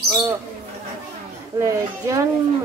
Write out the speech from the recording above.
Legend.